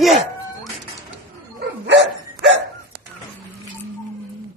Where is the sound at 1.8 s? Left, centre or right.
Right.